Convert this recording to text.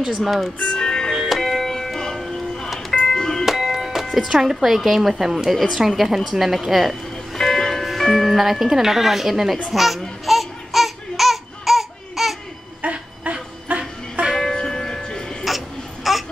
Changes modes. It's trying to play a game with him. It's trying to get him to mimic it. And then I think in another one it mimics him.